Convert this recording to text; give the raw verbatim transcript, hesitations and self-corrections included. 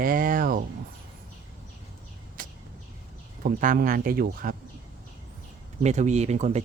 แล้ว ผมตามงานแกอยู่ครับ เมทวีเป็นคนไป